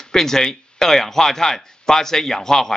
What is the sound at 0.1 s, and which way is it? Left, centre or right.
Speech, centre.